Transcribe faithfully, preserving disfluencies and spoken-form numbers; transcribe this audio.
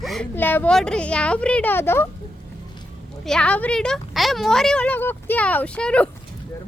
ಲ್ಯಾಬೋಡ್ರಿ. ಯಾವ ಬ್ರೀಡ್ ಅದು? ಯಾವ ಬ್ರೀಡು? ಅಯ್ಯ, ಮೋರಿ ಒಳಗೆ ಹೋಗ್ತೀಯಾ, ಹುಷಾರು.